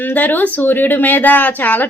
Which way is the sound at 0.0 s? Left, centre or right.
Left.